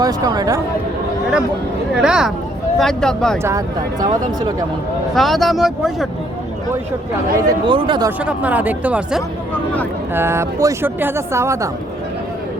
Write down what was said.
বয়স কেমন এটা? এটা চার দাঁত ভাই। চার দাঁত। চাওয়া দাম ছিল কেমন? চাওয়া দাম ওই 65। 65,000। এই যে গরুটা দর্শক আপনারা দেখতে পাচ্ছেন, 65,000 চাওয়া দাম।